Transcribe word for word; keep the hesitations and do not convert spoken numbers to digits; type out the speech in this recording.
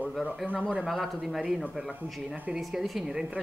E un amore malato di Marino per la cugina che rischia di finire in tragedia.